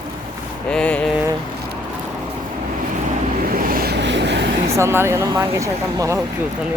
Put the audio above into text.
İnsanlar yanımdan geçerken bana bakıyor, utanıyorum.